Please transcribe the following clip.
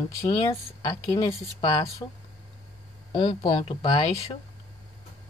Correntinhas aqui nesse espaço, um ponto baixo.